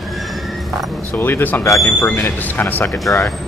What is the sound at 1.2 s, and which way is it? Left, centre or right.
Speech, left.